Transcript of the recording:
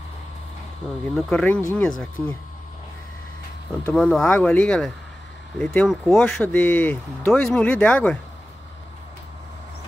Estão vindo correndinhas as vaquinhas. Estão tomando água ali, galera. Ali tem um cocho de 2.000 litros de água.